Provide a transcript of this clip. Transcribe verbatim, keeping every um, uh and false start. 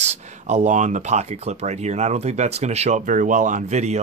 Along the pocket clip right here. And I don't think that's gonna show up very well on video.